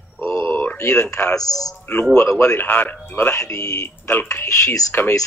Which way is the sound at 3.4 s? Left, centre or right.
Left.